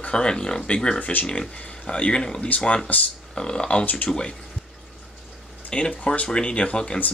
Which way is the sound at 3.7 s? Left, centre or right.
Left.